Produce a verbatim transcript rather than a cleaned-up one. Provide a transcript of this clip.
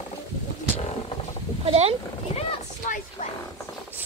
Pardon? Do you know that slice wet?